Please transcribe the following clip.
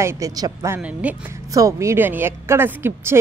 అయితే చెప్తానండి. సో వీడియోని ఎక్కడ స్కిప్